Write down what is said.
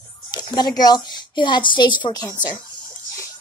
About a girl who had stage 4 cancer.